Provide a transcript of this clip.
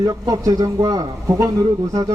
인력법 제정과 보건의료 노사정.